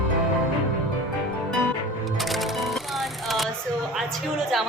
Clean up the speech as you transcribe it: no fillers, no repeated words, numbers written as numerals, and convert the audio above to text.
So আজকে হলো জামা।